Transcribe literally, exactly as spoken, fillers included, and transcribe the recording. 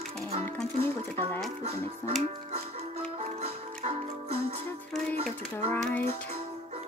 And continue, go to the left with the next one. One, two, three, go to the right.